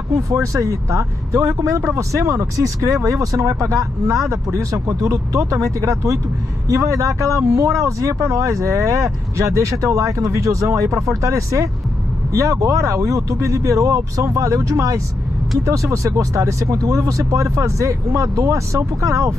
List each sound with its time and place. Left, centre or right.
0.3 s speech: right